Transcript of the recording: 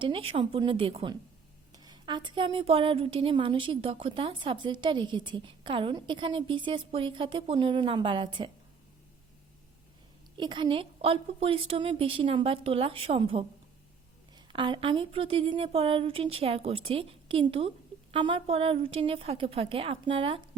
টেনে সম্পূর্ণ দেখুন। আজকে আমি পড়ার রুটিনে মানসিক দক্ষতা সাবজেক্টটা রেখেছি, কারণ এখানে বিসিএস পরীক্ষাতে 15 নাম্বার আছে। এখানে অল্প পরিশ্রমে বেশি নাম্বার তোলা সম্ভব। আর আমি প্রতিদিনের পড়ার রুটিন শেয়ার করছি, কিন্তু আমার পড়ার রুটিনের ফাঁকে ফাঁকে আপনারা